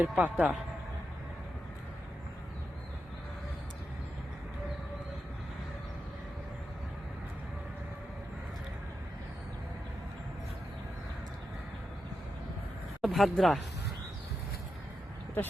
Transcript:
পাতা। ভাদ্রা, এটা।